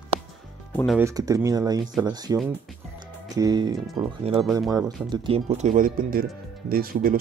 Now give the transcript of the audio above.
Una vez que termina la instalación, que por lo general va a demorar bastante tiempo, esto va a depender de su velocidad.